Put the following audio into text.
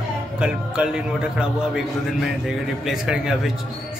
कल इन्वर्टर ख़राब हुआ, अब एक दो दिन में देखेंगे रिप्लेस करेंगे। अभी।